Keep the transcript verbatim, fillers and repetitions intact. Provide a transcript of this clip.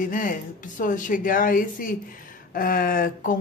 Né? A pessoa chegar a esse uh,